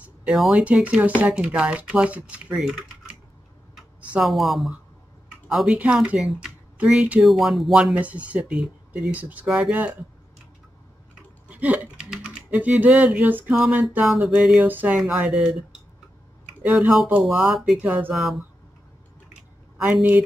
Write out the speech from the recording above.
It only takes you a second, guys, plus it's free. So, I'll be counting 3, 2, 1, 1 Mississippi. Did you subscribe yet? If you did, just comment down the video saying I did. It would help a lot because, I need